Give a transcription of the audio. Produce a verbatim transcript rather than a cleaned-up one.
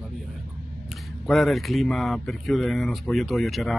Via, ecco. Qual era il clima per chiudere nello spogliatoio? C'era